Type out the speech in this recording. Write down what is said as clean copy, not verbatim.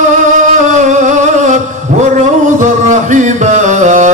والروض الرحيبة.